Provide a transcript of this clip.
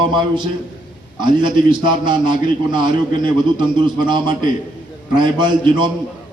આવ્યું છે. આદિજાતિ વિસ્તારના નાગરિકોના આરોગ્યને વધુ તંદુરસ્ત બનાવવા માટે ટ્રાઇબલ જીનોમ